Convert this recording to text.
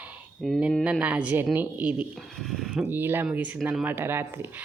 నిన్న నా జర్నీ ఇది ఇలా ముగిసిందనమాట రాత్రి.